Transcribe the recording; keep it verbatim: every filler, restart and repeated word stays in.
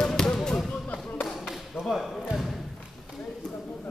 Давай.